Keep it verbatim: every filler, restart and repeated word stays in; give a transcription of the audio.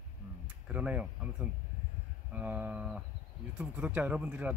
음, 그러네요. 아무튼 어, 유튜브 구독자 여러분들이라든가.